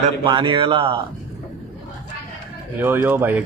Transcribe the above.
पाणी गेला. यो यो भाई.